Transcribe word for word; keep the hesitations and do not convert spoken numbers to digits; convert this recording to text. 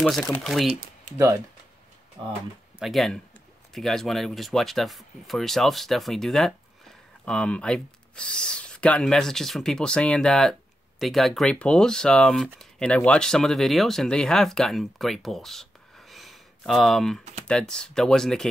Was a complete dud. Um, again, if you guys wanna just watch that for yourselves, definitely do that. Um, I've gotten messages from people saying that they got great pulls, um, and I watched some of the videos, and they have gotten great pulls. Um, that's that wasn't the case.